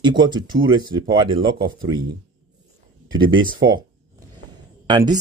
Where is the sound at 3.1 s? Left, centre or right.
Centre.